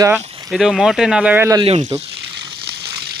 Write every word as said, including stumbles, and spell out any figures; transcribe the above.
ಈಗ ಇದು ಮೋಟ್ರಿನ ಲೆವೆಲಲ್ಲಿ ಉಂಟು.